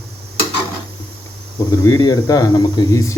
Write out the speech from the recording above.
ஒருத்தர் வீடியோ எடுத்தால் நமக்கு ஈஸியாக.